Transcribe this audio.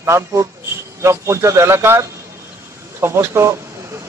নারায়ণপুর গ্রাম পঞ্চায়েত এলাকার সমস্ত।